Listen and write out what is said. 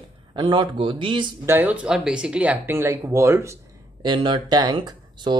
and not go. These diodes are basically acting like valves in a tank. So